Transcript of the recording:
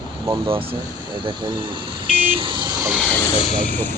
বন্ধ আছে। এই দেখেন।